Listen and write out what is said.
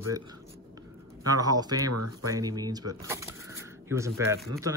Bit. Not a Hall of Famer by any means, but he wasn't bad. Nothing.